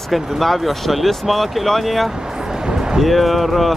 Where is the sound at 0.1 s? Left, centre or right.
Centre.